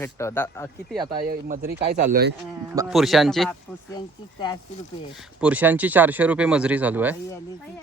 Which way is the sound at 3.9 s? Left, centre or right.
Centre.